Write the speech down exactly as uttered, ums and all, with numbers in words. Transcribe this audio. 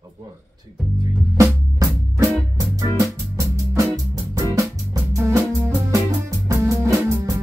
A one, two, three.